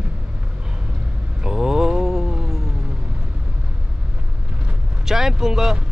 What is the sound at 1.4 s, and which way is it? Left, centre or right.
Mantra, centre.